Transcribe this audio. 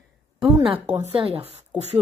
Mpona concert ya Koffi.